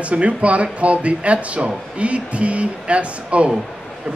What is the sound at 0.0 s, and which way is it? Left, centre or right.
Speech, right.